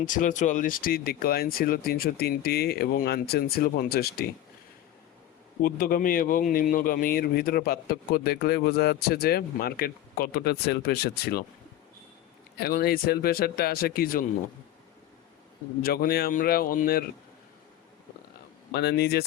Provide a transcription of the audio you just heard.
ছিল 44টি, ডিক্লাইন ছিল 303টি এবং আনচেঞ্জ ছিল 50টি। ঊর্ধ্বগামী এবং নিম্নগামীর ভিতরে পার্থক্য দেখলে বোঝা যাচ্ছে যে মার্কেট কতটা সেল প্রেশার ছিল। এখন এই সেল প্রেশারটা আসে কি জন্য? যখনই আমরা অন্যের মানে নিজে।